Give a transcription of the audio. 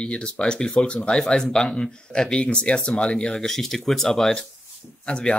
Hier das Beispiel Volks- und Raiffeisenbanken erwägen das erste Mal in ihrer Geschichte Kurzarbeit. Also wir